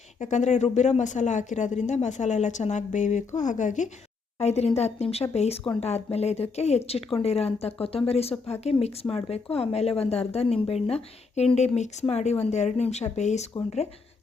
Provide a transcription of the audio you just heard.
ಯಾಕಂದರೆ ರುಬ್ಬಿರೋ ಮಸಾಲ ಹಾಕಿರೋದ್ರಿಂದ ಮಸಾಲೆ ಎಲ್ಲ ಚೆನ್ನಾಗಿ ಬೇಯಬೇಕು. ಹಾಗಾಗಿ 5ರಿಂದ 10 ನಿಮಿಷ ಬೇಯಿಸ್ಕೊಂಡಾದಮೇಲೆ ಇದಕ್ಕೆ ಹೆಚ್ಚಿಟ್ಕೊಂಡಿರೋ ಅಂಥ ಕೊತ್ತಂಬರಿ ಸೊಪ್ಪು ಹಾಕಿ ಮಿಕ್ಸ್ ಮಾಡಬೇಕು. ಆಮೇಲೆ ಒಂದು ಅರ್ಧ ನಿಂಬೆಹಣ್ಣ ಹಿಂಡಿ ಮಿಕ್ಸ್ ಮಾಡಿ ಒಂದು 2 ನಿಮಿಷ ಬೇಯಿಸ್ಕೊಂಡ್ರೆ.